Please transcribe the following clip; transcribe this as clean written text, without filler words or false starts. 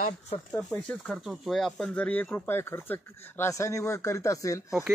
60-70 पैसेच खर्च होतोय. आपण जर 1 रुपया खर्च रासायनिक वर करीत असेल.